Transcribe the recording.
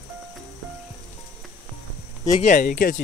ये क्या है, ये क्या चीज़?